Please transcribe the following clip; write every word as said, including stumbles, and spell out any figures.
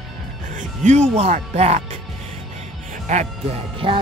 You want back at the